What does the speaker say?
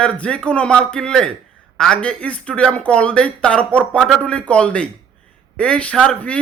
যে কোনো মাল কিনলে আগে স্টেডিয়াম কল দেই, তারপর পাটাটুলি কল দেই। এই সার্ফি।